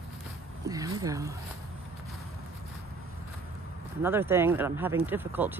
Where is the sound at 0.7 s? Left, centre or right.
Centre.